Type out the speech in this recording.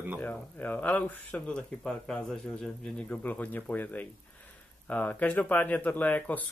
Jo, ale už jsem to taky párkrát zažil, že někdo byl hodně pojetej. Každopádně tohle je jako